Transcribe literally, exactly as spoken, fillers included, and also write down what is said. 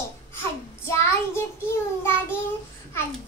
हजार रुपये उंदा दिन।